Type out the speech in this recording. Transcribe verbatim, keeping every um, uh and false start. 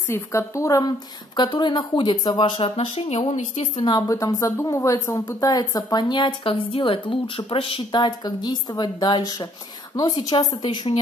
В котором, в которой находятся ваши отношения. Он, естественно, об этом задумывается, он пытается понять, как сделать лучше, просчитать, как действовать дальше. Но сейчас это еще не